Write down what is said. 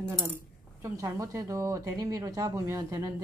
거는 좀 잘못해도 대리미로 잡으면 되는데.